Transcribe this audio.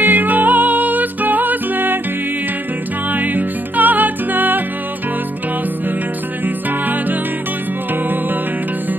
Rose grows merry in time that never was blossomed since Adam was born.